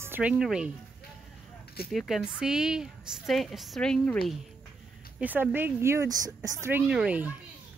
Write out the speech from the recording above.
Stringybark. If you can see, stringybark. It's a big, huge stringybark.